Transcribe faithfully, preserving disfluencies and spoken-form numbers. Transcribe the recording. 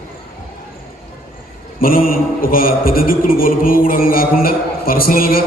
మనం ఒక పెద్ద దిక్కును కోల్పోవడం కాకుండా పర్సనల్గా.